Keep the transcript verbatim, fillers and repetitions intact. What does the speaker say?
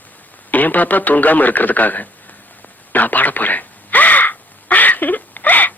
என் பாப்பா தூங்காம இருக்கிறதுக்காக நான் பாட போறேன்.